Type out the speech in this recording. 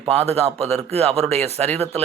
பாதுகாப்பதற்கு அவருடைய சரீரத்தில்.